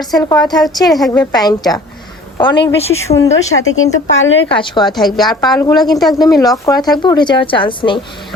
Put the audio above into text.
Tassel করা থাকছে। এটা থাকবে প্যান্টটা অনেক বেশি সুন্দর, সাথে কিন্তু পার্লের কাজ করা থাকবে। আর পার্লগুলো কিন্তু একদমই লক করা থাকবে, উঠে যাওয়ার চান্স নেই।